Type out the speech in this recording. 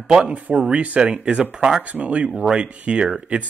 Button for resetting is approximately right here. It's